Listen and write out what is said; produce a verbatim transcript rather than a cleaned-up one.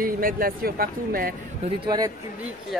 Ils mettent de la sciure partout, mais dans des toilettes publiques, il y